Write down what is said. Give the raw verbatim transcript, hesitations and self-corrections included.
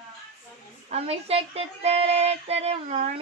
Mommy shark, tere tere.